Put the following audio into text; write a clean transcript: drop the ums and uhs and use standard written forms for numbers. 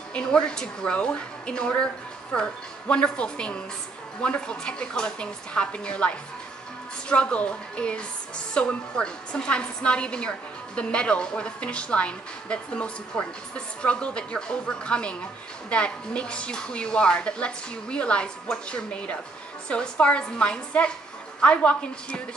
In order to grow, in order for wonderful things, wonderful Technicolor things to happen in your life, struggle is so important. Sometimes it's not even the medal or the finish line that's the most important. It's the struggle that you're overcoming that makes you who you are, that lets you realize what you're made of. So as far as mindset, I walk into the